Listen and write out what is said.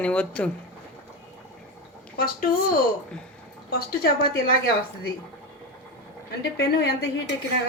ఒత్తు. ఫస్ట్ చపాతీ ఇలాగే వస్తుంది. అంటే పెను ఎంత హీట్ ఎక్కినా.